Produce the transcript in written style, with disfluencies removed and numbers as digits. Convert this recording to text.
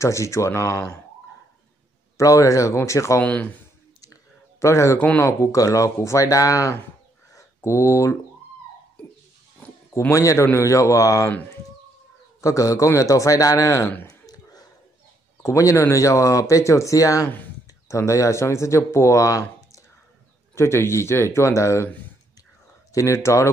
Cho chỉ chuột nó bao giờ công chỉ công bao giờ công nó cú cỡ lo cú phai đa cú mới nhà đâu nữa do và có cỡ công nhà tàu phai đa nữa cú mới nhà đâu nữa do bé châu xe thằng đây là xong sẽ cho bùa cho gì cho chuan đời cho nên trò.